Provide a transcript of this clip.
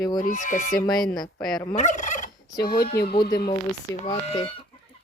Криворізька сімейна ферма. Сьогодні будемо висівати.